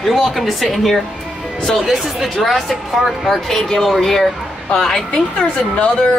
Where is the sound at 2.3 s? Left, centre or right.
Centre.